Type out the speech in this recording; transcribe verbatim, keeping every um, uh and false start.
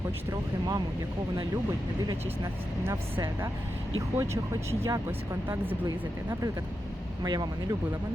Хоч трохи маму, яку вона любить, не дивлячись на, на все, да? І хоче хоч якось контакт зблизити. Наприклад, моя мама не любила мене.